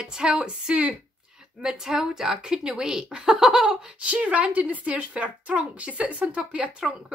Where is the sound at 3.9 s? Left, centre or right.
Right.